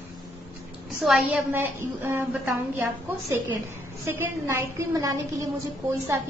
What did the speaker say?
सो आइए अब मैं बताऊंगी आपको second night cream बनाने के लिए मुझे कोई सा भी।